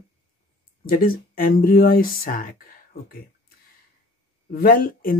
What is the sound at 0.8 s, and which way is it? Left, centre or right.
Speech, left.